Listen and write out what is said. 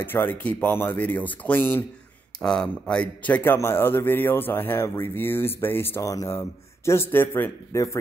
I try to keep all my videos clean. I check out my other videos. I have reviews based on just different